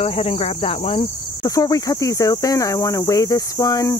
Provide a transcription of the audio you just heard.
Go ahead and grab that one. Before we cut these open, I want to weigh this one.